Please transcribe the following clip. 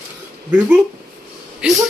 Bebo.